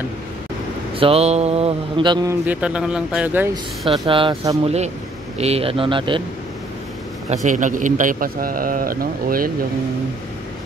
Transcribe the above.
So hanggang dito lang tayo, guys, sa muli eh ano natin, kasi nag-intay pa sa ano oil yung.